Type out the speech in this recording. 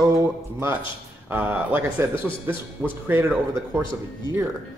Much. Like I said, this was created over the course of a year.